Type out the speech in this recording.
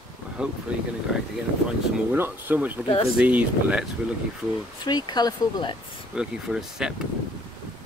We're hopefully going to go out again and find some more. We're not so much looking for these boletes, we're looking for three colourful boletes. We're looking for a cep.